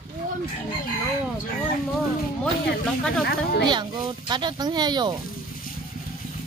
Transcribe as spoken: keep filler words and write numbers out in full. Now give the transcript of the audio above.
Mỗi mỗi cá đâu tấn. Dạng cô cá đâu tấn he rồi.